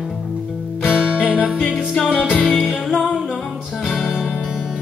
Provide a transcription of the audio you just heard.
And I think it's gonna be a long, long time.